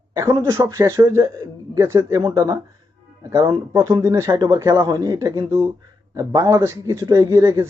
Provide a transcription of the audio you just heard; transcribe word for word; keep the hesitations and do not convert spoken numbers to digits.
এখনও যে সব শেষ হয়ে গেছে এমনটা না, কারণ প্রথম দিনে ষাট ওভার খেলা হয়নি, এটা কিন্তু বাংলাদেশকে কিছুটা এগিয়ে রেখেছে।